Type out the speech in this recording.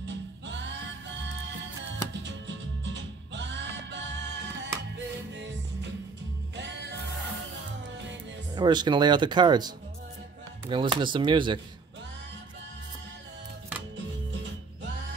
And we're just going to lay out the cards. We're going to listen to some music.